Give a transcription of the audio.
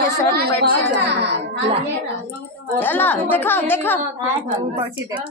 Shirt pant सब। चलो, देखो, देखो।